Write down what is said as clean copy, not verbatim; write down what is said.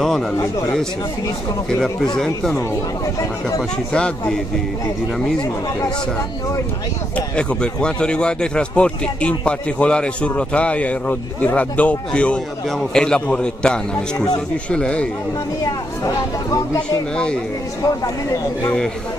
Alle imprese che rappresentano una capacità di dinamismo interessante. Ecco, per quanto riguarda i trasporti, in particolare su rotaia, il raddoppio e la Porrettana, mi scusi. Lo dice lei.